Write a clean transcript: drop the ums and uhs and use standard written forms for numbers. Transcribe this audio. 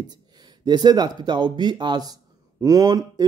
They say that Peter Obi has won.